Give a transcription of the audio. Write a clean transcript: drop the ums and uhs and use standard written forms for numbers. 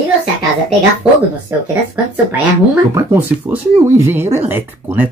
Se a casa pegar fogo, não sei o que das quantas, seu pai arruma. Meu pai é como se fosse o engenheiro elétrico, né?